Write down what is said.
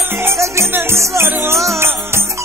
قلبي من صار.